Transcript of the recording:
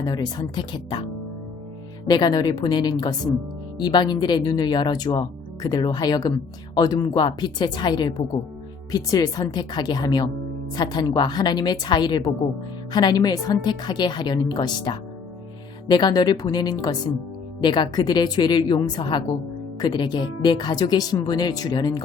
너를 선택했다. 내가 너를 보내는 것은 이방인들의 눈을 열어주어 그들로 하여금 어둠과 빛의 차이를 보고 빛을 선택하게 하며 사탄과 하나님의 차이를 보고 하나님을 선택하게 하려는 것이다. 내가 너를 보내는 것은 내가 그들의 죄를 용서하고 그들에게 내 가족의 신분을 주려는